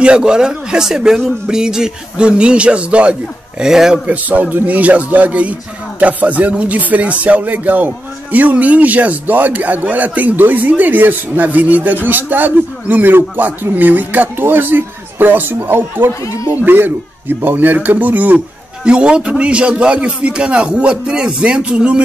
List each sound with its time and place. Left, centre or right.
0.0 s speech: centre
3.6 s speech: centre
4.1 s a man's voice: right
18.9 s speech: centre